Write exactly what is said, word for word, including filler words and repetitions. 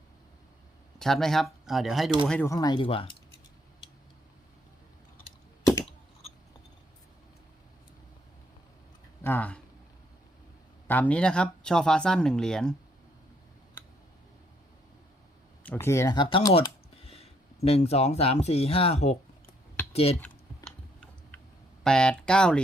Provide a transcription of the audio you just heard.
ชัดไหมครับ อ่า เดี๋ยวให้ดูให้ดูข้างในดีกว่า อ่า ตามนี้นะครับ ช่อฟ้าสั้นหนึ่งเหรียญ โอเคนะครับ ทั้งหมด หนึ่ง สอง สาม สี่ ห้า หก เจ็ด แปด เก้าเหรียญ